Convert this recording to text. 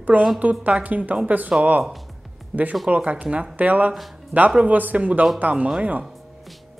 Pronto, tá aqui então, pessoal, ó. Deixa eu colocar aqui na tela. Dá para você mudar o tamanho, ó.